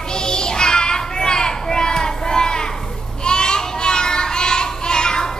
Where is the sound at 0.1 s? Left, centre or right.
Centre.